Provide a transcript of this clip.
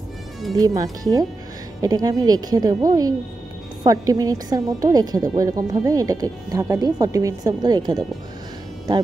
দিয়ে মাখিয়ে এটাকে আমি রেখে দেবো, ওই 40 মিনিটসের মতো রেখে দেবো। এরকমভাবে এটাকে ঢাকা দিয়ে 40 মিনিটসের মতো রেখে দেবো।